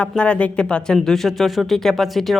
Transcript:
আপনারা দেখতে পাচ্ছেন 264 ক্যাপাসিটির।